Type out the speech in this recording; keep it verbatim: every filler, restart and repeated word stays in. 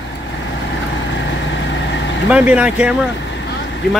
Do you mind being on camera? Do you mind?